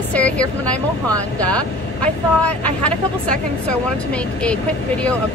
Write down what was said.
Sarah here from Nanaimo Honda. I thought I had a couple seconds, so I wanted to make a quick video of